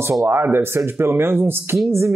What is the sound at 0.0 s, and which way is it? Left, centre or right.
Speech, right.